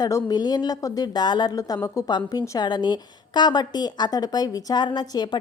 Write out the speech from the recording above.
అతడు మిలియన్ల కొద్ది డాలర్లు తమకు పంపించాడని, కాబట్టి అతడిపై విచారణ.